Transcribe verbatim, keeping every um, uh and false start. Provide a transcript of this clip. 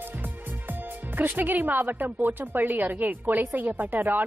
கிருஷ்ணகிரி மாவட்டம் போச்சம்பள்ளி அருகே கொலை செய்யப்பட்ட ராணுவ